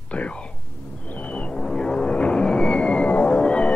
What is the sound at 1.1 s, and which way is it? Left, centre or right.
Music, left.